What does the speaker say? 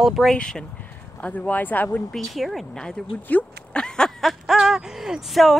Celebration. Otherwise, I wouldn't be here, and neither would you. So